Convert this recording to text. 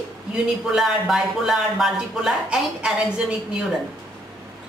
Unipolar, bipolar, multipolar and anaxonic neuron.